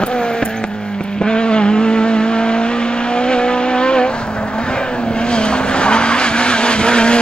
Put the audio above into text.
(no speech)